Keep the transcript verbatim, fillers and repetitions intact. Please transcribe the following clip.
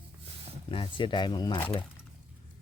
น่าเสียดายมากๆเลย